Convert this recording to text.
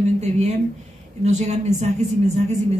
Bien. Nos llegan mensajes y mensajes y mensajes.